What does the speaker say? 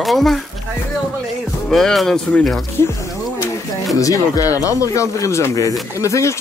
Oma. Dan gaan jullie allemaal even. Wij gaan naar het familiehokje. En dan zien we elkaar aan de andere kant weer in de zwemkleden. In de vingers.